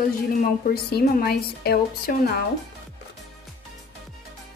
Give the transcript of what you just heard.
De limão por cima, mas é opcional.